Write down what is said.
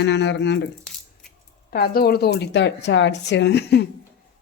ഇറങ്ങാണ്ട്. അത് ഓള് തോണ്ടി ചാടിച്ചാണ്.